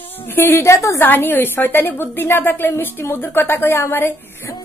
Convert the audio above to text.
এটা তো জানি, ওই শয়তানি বুদ্ধি না থাকলে মিষ্টি মধুর কথা কই আমারে।